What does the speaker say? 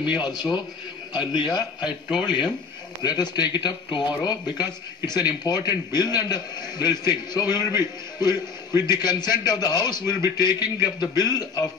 Me also earlier, I told him, let us take it up tomorrow because it's an important bill and there is thing. So we will be, with the consent of the House, we will be taking up the bill of